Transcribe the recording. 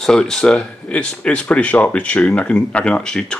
So it's pretty sharply tuned. I can actually